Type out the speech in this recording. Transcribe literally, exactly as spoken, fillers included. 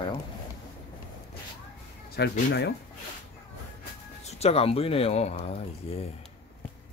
잘 보이나요? 숫자가 안 보이네요. 아, 이게.